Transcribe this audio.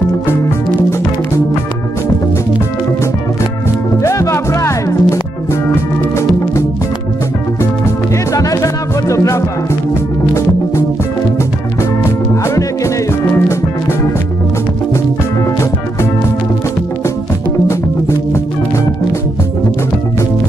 Dave Bright, international photographer. Arụ na-ekene ya.